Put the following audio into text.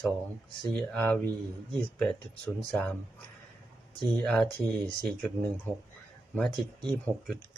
2 CRV 28.03 GRT 4.16 Matic 26.